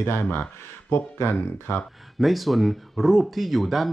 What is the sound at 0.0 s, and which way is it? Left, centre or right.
Speech, left.